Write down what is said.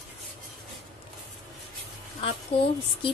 आपको इसकी